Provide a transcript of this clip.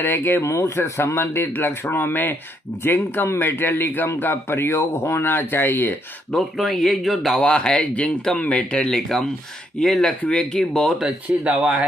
तरह के मुंह से संबंधित लक्षणों में जिंकम मेटेलिकम का प्रयोग होना चाहिए। दोस्तों, ये जो दवा है जिंकम मेटेलिकम, ये लकवे की बहुत अच्छी दवा है।